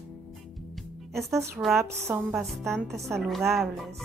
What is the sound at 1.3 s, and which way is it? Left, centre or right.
A woman's voice, centre.